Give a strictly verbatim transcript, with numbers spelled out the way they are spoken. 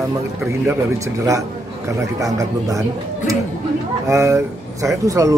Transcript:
Terhindar dari cedera karena kita angkat beban. Uh, saya tuh selalu.